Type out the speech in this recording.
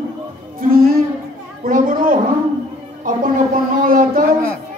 त्रि प्रवरोहम अपन अपन नाम लेतै।